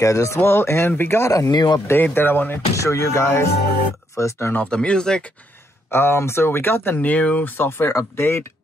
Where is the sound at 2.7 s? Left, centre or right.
Left.